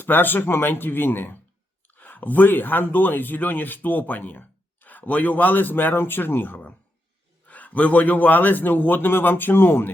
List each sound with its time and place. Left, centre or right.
0.0 s speech: left